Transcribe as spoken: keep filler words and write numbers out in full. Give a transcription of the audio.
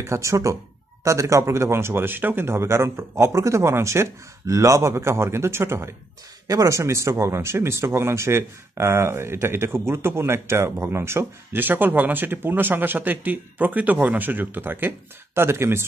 অপেক্ষা ছোট তাদেরকে অপ্রকৃত ভগ্নাংশ বলে, সেটাও কিন্তু হবে, কারণ অপ্রকৃত ভগ্নাংশের লব অপেক্ষা হর কিন্তু ছোট হয়। এবার আসে মিশ্র ভগ্নাংশে। মিশ্র ভগ্নাংশে এটা এটা খুব গুরুত্বপূর্ণ একটা ভগ্নাংশ। যে সকল ভগ্নাংশে একটি পূর্ণ সংখ্যার সাথে একটি প্রকৃত ভগ্নাংশ যুক্ত থাকে তাদেরকে মিশ্র।